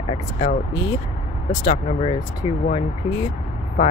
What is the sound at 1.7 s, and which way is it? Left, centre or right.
Speech, left.